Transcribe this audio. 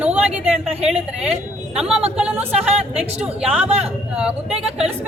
ನೋವಾಗಿದೆ ಅಂತ ಹೇಳಿದ್ರೆ, ನಮ್ಮ ಮಕ್ಕಳನ್ನು ಸಹ ನೆಕ್ಸ್ಟ್ ಯಾವ ಹುದ್ದೆಗೆ ಕಳಿಸ್ಬೇಕು.